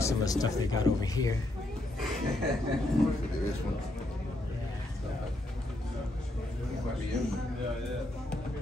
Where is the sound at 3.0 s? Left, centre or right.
Centre.